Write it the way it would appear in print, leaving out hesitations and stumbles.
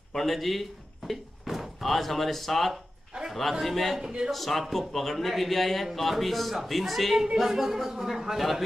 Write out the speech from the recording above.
पंडित जी आज हमारे साथ रात्रि में सांप को पकड़ने के लिए आए हैं। काफी दिन से। काफी।